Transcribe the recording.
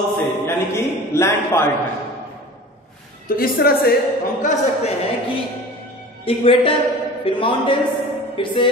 से, यानी कि लैंड पार्ट है। तो इस तरह से हम कह सकते हैं कि इक्वेटर, फिर माउंटेन्स, फिर से।